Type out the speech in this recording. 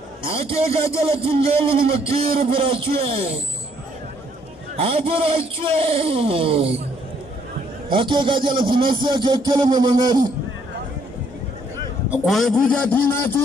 Ake ka jɔl thïn ke Lun Makir Bï Acuɛɛi. Abï Acuɛɛi. Ake ka jɔl thïn athia ke kelem Maŋari. Akuɔi buc atïŋ atïŋ.